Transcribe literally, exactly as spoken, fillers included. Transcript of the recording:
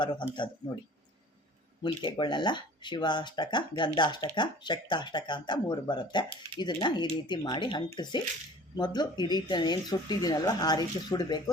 ಬರುವಂಥದ್ದು ನೋಡಿ. ಮೂಲಿಕೆಗಳನ್ನೆಲ್ಲ ಶಿವಾಷ್ಟಕ, ಗಂಧಾಷ್ಟಕ, ಶಕ್ತಾಷ್ಟಕ ಅಂತ ಮೂರು ಬರುತ್ತೆ. ಇದನ್ನು ಈ ರೀತಿ ಮಾಡಿ ಅಂಟಿಸಿ ಮೊದಲು ಈ ರೀತಿ ಏನು ಸುಟ್ಟಿದ್ದೀನಲ್ವ, ಆ ರೀತಿ ಸುಡಬೇಕು.